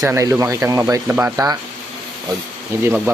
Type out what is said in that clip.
Sana'y lumaki kang mabait na bata. Huwag hindi.